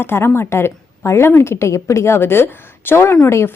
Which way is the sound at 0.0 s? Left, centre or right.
Left.